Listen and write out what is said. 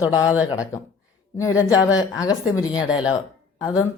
തൊടാതെ കിടക്കും. ഇനി ഒരു 5-6 അഗസ്ത്യ മുരിങ്ങയുടെ ഇല, അതും.